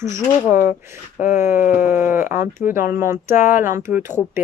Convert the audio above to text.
Toujours un peu dans le mental, un peu trop.